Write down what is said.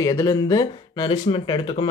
எதுலேருந்து நரிஷ்மெண்ட் எடுத்துக்கும்?